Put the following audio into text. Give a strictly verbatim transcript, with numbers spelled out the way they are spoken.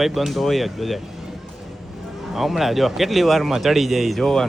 ભાઈબંધ તો હોય જ બધા. હમણાં જો કેટલી વારમાં ચડી જાય જોવાનું.